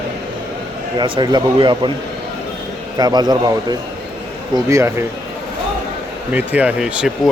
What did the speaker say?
या साईडला बघूया आपण काय बाजारभाव होते. कोबी आहे, मेथी आहे, शेपू.